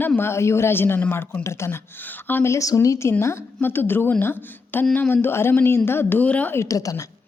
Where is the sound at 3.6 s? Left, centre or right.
Left.